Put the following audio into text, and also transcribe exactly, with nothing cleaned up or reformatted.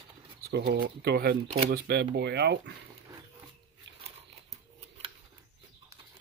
Let's go, go ahead and pull this bad boy out.